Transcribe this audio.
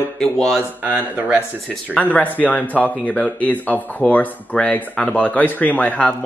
It was, and the rest is history. And the recipe I'm talking about is, of course, Greggs Anabolic Ice Cream. I have